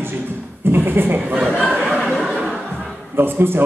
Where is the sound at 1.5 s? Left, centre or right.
Centre.